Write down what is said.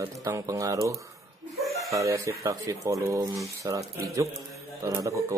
Tentang pengaruh variasi fraksi volume serat ijuk terhadap.